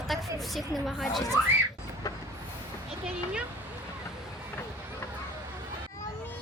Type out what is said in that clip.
Так у всіх нема гаджетів.